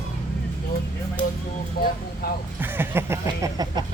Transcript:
โจชูปอภูเขา